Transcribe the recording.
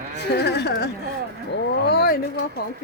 โอ้ยนึกว่าของ